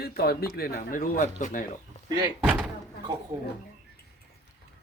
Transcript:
ต่อยบิ๊กเลยนะไม่รู้ว่าตรงไหนหรอก พี่เอก โคโค่